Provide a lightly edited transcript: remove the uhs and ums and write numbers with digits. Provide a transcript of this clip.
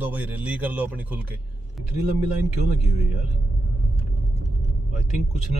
लो भाई रैली कर लो अपनी खुल के। इतनी लंबी लाइन क्यों लगी हुई है यार? I think कुछ ना।